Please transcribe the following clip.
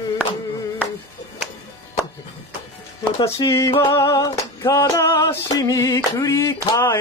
私は悲しみ繰り返。